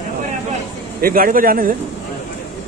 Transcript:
एक गाड़ी को जाने दे.